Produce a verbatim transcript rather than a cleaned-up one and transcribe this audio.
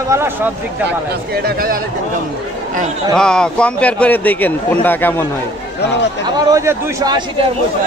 ভালো, সব দিকটা ভালো। আজকে এটা খাই আরেকদিন খাবো। হ্যাঁ, কম্পেয়ার করে দেখেন কোনটা কেমন হয়। আবার ওই যে দুইশো আশি টাকার মহিষ।